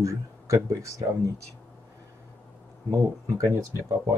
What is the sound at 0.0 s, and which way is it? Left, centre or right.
Speech, right.